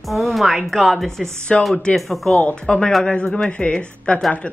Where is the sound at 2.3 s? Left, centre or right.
Centre.